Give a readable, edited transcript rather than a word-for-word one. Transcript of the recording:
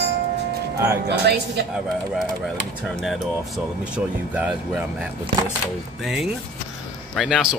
All right, guys. All right. Let me turn that off. So let me show you guys where I'm at with this whole thing right now. So